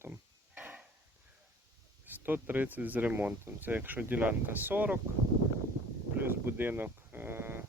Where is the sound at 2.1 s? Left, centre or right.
Right.